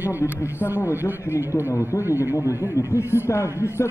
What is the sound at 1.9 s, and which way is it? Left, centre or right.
Speech, left.